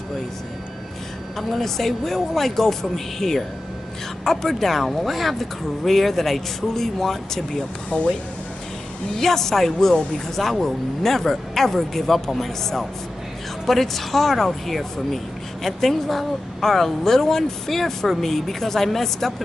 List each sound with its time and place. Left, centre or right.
1.5 s speech: centre
7.9 s speech: left
9.1 s a woman's voice: centre